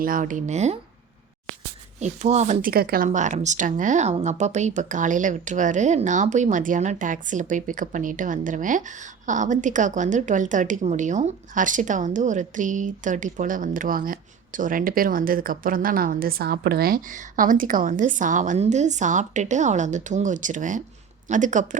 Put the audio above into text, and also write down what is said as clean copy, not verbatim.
அப்படின்னு. இப்போது அவந்திகா கிளம்ப ஆரம்பிச்சிட்டாங்க. அவங்க அப்பா போய் இப்போ காலையில் விட்டுருவார். நான் போய் மத்தியானம் டாக்ஸியில் போய் பிக்கப் பண்ணிவிட்டு வந்துடுவேன். அவந்திகாவுக்கு வந்து 12:30க்கு முடியும். ஹர்ஷிதா வந்து ஒரு 3:30 போல் வந்துடுவாங்க. ஸோ ரெண்டு பேரும் வந்ததுக்கப்புறம் தான் நான் வந்து சாப்பிடுவேன். அவந்திகா வந்து சாப்பிட்டுட்டு அவளை வந்து தூங்க வச்சுருவேன். அதுக்கப்புறம்.